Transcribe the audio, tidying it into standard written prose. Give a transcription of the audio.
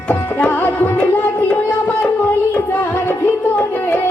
আগুন লাগলো আমার কলিজার ভিতরে।